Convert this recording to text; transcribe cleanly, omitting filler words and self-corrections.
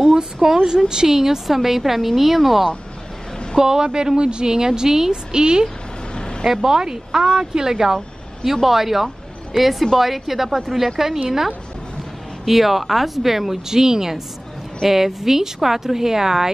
Os conjuntinhos também pra menino, ó, com a bermudinha jeans e é body? Ah, que legal. E o body, ó. Esse body aqui é da Patrulha Canina. E, ó, as bermudinhas é R$ 24.